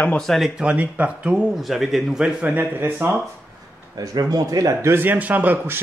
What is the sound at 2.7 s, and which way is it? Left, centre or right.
Speech, right.